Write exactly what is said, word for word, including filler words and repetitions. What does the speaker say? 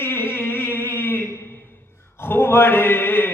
खुबड़े।